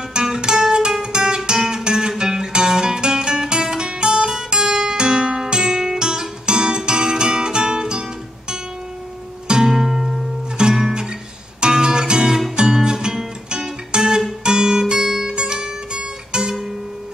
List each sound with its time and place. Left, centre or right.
0.2 s music: centre
9.7 s music: centre